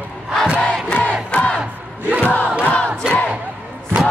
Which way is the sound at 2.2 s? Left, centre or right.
Left.